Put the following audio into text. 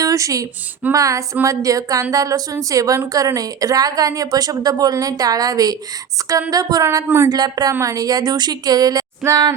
दिवशी मांस, मद्य, कांदा, लसूण सेवन करणे, राग आणि अपशब्द बोलणे टाळावे. स्कंद पुराणात म्हटल्याप्रमाणे या दिवशी केलेल्या स्नान.